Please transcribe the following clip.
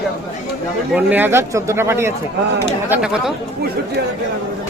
বন্যে হাজার 14টা পাঠিয়েছে। কত বন্যে হাজারটা কত?